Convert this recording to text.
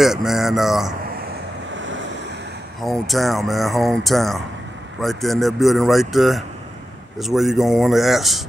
Man, hometown, man, hometown. Right there in that building right there is where you're gonna want to ask.